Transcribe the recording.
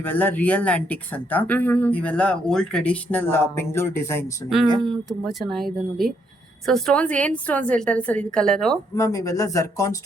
ಇವೆಲ್ಲ real antiques ಅಂತ. ಇವೆಲ್ಲ old traditional Bengaluru designs ನಿಮಗೆ. ತುಂಬಾ ಚೆನ್ನಾಗಿದೆ ನೋಡಿ. ಸೊ ಸ್ಟೋನ್ಸ್, ಏನ್ ಸ್ಟೋನ್ಸ್ ಹೇಳ್ತಾರೆ ಸರ್ ಇದು ಕಲರು? ಮ್ಯಾಮ್, ಇವೆಲ್ಲ ಜರ್ಕಾನ್.